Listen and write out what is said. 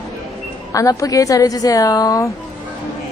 안 아프게 잘해주세요.